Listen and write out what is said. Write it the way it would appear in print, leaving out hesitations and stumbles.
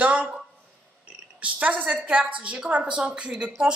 Donc, face à cette carte, j'ai comme l'impression que des